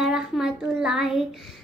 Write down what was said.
Rahmatullahi.